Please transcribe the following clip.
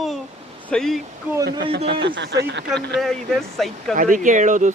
Psycho ಅಂದ್ರೆ ಇದೆ, ಸೈಕ್ ಅಂದ್ರೆ ಇದೆ, ಸೈಕ್ ಅಂದ್ರೆ. ಅದಕ್ಕೆ ಹೇಳೋದು.